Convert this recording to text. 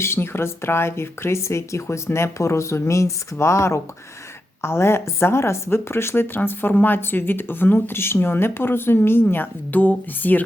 Роздрайвів, кризи якихось непорозумінь, сварок. Але зараз ви пройшли трансформацію від внутрішнього непорозуміння до зірки.